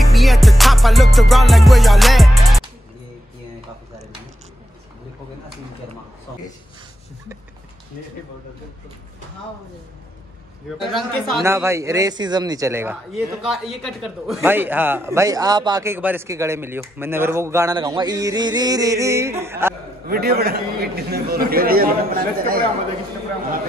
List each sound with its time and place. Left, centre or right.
0.0 s music: centre
10.8 s a man's voice: centre
20.1 s a man's voice: right